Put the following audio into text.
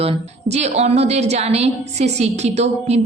যে অন্যদের জানে সে শিক্ষিত, কিন্তু।